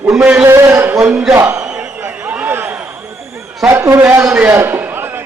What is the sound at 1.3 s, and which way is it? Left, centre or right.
Speech, right.